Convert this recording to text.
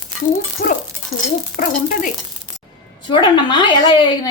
Super సూపర్గా ఉంటుంది. చూడండి అమ్మా ఎలా.